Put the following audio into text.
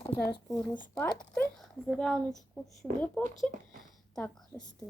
Зараз положу спатки, Зоряночку сюди поки. Так, хрести.